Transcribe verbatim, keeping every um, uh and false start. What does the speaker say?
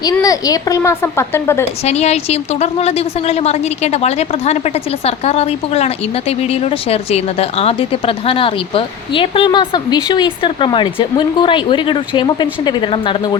ഇന്ന് ഏപ്രിൽ മാസം പത്തൊൻപത് ശനിയാഴ്ചയും തുടർന്നുള്ള ദിവസങ്ങളിലും അറിഞ്ഞിരിക്കേണ്ട വളരെ പ്രധാനപ്പെട്ട ചില സർക്കാർ അറിയിപ്പുകളാണ് ഇന്നത്തെ വീഡിയോയിലൂടെ ഷെയർ ചെയ്യുന്നത്. ആദ്യത്തെ പ്രധാന അറിയിപ്പ്, ഏപ്രിൽ മാസം വിഷു, ഈസ്റ്റർ പ്രമാണിച്ച് മുൻകൂറായി ഒരു ഗഡു ക്ഷേമ പെൻഷന്റെ വിതരണം നടന്നുകൊണ്ട്.